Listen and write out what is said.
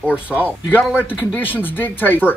or soft. You gotta let the conditions dictate for